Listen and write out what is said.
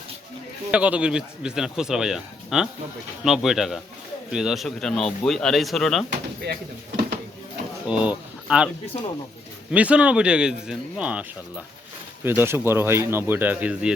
এটা কত করে বেচতেন খুচরা ভাইয়া? হ্যাঁ, 90 টাকা। প্রিয় দর্শক, এটা 90। আর এই ছোটোটা? ও, আর মিশনও 90 টাকা কেজি দিচ্ছেন, মাশাল্লাহ। প্রিয় দর্শক, বড় ভাই 90 টাকা কেজি দিয়ে।